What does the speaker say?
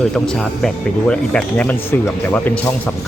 เลยต้องชาร์จแบตไปด้วยอีแบตเนี้ยมันเสื่อมแต่ว่าเป็นช่องสำ